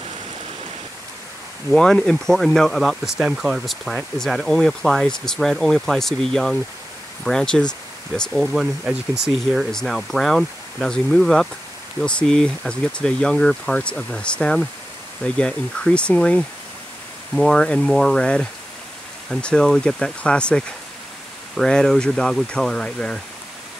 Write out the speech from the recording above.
One important note about the stem color of this plant is that it only applies, this red only applies to the young branches. This old one, as you can see here, is now brown. But as we move up, you'll see as we get to the younger parts of the stem, they get increasingly more and more red until we get that classic red osier dogwood color right there.